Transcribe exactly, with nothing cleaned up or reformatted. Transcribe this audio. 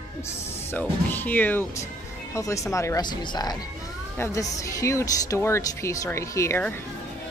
It's so cute. Hopefully somebody rescues that. You have this huge storage piece right here.